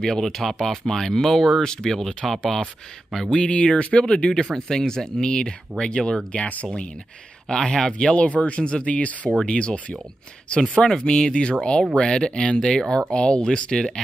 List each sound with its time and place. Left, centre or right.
0.0 s speech: centre
3.3 s speech: left
6.3 s speech: left
7.4 s speech: centre
8.1 s speech: left; by 14.0 s centre